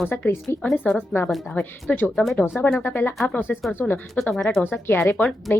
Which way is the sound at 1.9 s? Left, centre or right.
Left.